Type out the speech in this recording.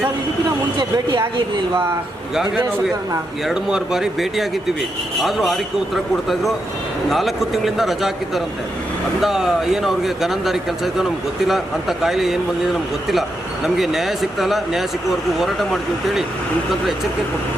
Sir, ಇದಕ್ಕಿಂತ ಮುಂಚೆ ಭೇಟಿ ಆಗಿರ್ಲಿಲ್ವಾ? ಈಗಾಗಲೇ ನಾವು ನಿರ್ದೇಶಕರನ್ನ? 2-3 ಬಾರಿ ಭೇಟಿಯಾಗಿದ್ದೀವಿ. ಆದರೂ ಆ ರೀತಿ ಉತ್ತರ ಕೊಡ್ತಾಯಿದ್ರು. 4 ತಿಂಗಳಿಂದ ರಜಾ ಹಾಕಿದ್ದಾರಂತೆ. ಅಂದ ಏನು ಅವ್ರಿಗೆ ಗನಂದಾರಿ ಕೆಲಸ ಇದ್ದೋ ನಮ್ಗೆ ಗೊತ್ತಿಲ್ಲ. ಅಂಥ ಕಾಯಿಲೆ ಏನು ಬಂದಿದೆ ನಮ್ಗೆ ಗೊತ್ತಿಲ್ಲ. ನಮಗೆ ನ್ಯಾಯ ಸಿಗ್ತಾಯಿಲ್ಲ. ನ್ಯಾಯ ಸಿಕ್ಕುವರೆಗೂ ಹೋರಾಟ ಮಾಡ್ತೀವಿ ಅಂತೇಳಿ ನಿಮ್ಮ ಮುಖಾಂತರ ಎಚ್ಚರಿಕೆ ಕೊಡ್ತೀವಿ.